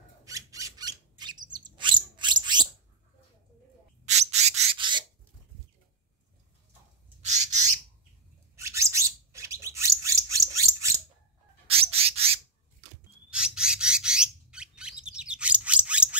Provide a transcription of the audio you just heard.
(no speech)